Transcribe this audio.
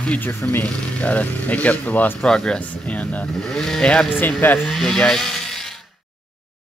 Future for me. Gotta make up for lost progress. And hey, happy St. Patrick's Day, guys.